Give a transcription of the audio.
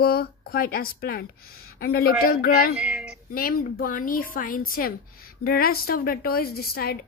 Go quite as planned, and a little girl named Bonnie finds him. The rest of the toys decide